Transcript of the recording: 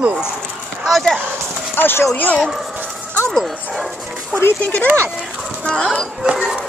Move. How's that? I'll show you. I'll move. What do you think of that? Huh?